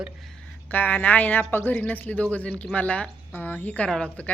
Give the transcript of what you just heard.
का आणि आई आणि आप्पा घरी नसली दोघं जण की मला हे करावं लागतं. काय?